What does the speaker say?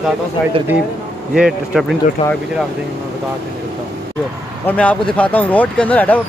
बताता हूँ सारी तरतीब। ये स्टेपनी तो उठा के पीछे रख देंगे, मैं बता के निकलता हूँ। और मैं आपको दिखाता हूँ रोड के अंदर।